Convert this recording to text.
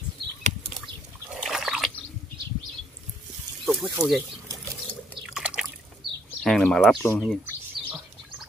Tụt cái khâu gì? Hang này mà lắp luôn hả gì?